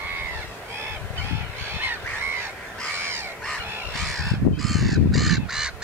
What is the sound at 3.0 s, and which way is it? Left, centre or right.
Crow, right.